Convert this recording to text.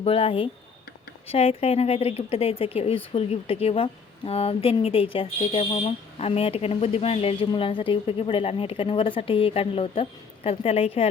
आहे. शाळेत काही ना काहीतरी गिफ्ट द्यायचं की युजफुल गिफ्ट किंवा देणगी द्यायची असते. त्यामुळे मग आम्ही या ठिकाणी बुद्धिबळ आणलेलं, जे मुलांसाठी उपयोगी पडेल. आणि या ठिकाणी वरासाठी एक आणलं होतं, कारण त्यालाही खेळायला.